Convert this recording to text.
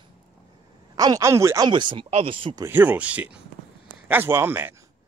I'm with some other superhero shit. That's where I'm at.